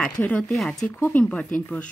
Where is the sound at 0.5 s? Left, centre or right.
Centre.